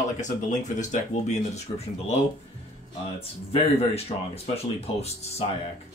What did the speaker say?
Like I said, the link for this deck will be in the description below. It's very, very strong, especially post-Syac.